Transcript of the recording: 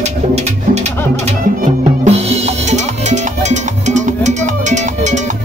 (no speech)